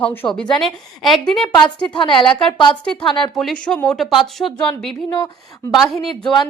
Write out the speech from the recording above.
ধ্বংস অভিযানে একদিনে 5টি থানা এলাকার 5টি থানার পুলিশ সহ মোট 500 জন বিভিন্ন বাহিনীর জওয়ান।